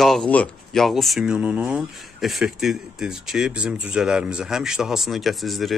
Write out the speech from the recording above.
Yağlı sümyununun effektidir ki, bizim cücələrimizi həm iştahasını gətizdirir.